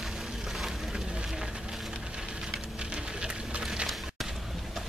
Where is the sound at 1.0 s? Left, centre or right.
Centre.